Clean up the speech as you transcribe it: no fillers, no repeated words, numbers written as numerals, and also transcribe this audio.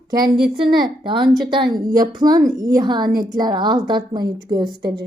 Kendisine daha önceden yapılan ihanetler, aldatmayı gösterir.